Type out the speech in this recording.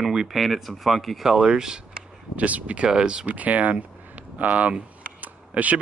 We painted some funky colors just because we can. It should